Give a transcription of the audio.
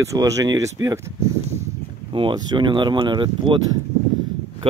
Уважение и респект. Вот, все у него нормально, Red Pot.